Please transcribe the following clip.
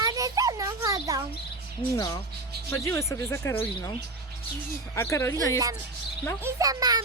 One ze mną chodzą. No, chodziły sobie za Karoliną. A Karolina jest. No. I za mamą.